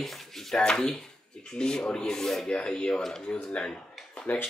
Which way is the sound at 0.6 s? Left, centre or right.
Centre.